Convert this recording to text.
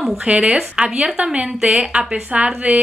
Mujeres abiertamente a pesar de